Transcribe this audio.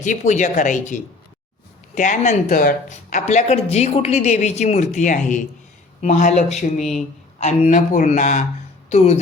पूजा करायची. त्यानंतर आपल्याकडे जी कुठली देवीची मूर्ती आहे, महालक्ष्मी, अन्नपूर्णा, तुळजा.